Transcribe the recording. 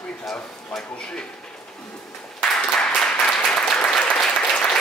We have Michael Shee.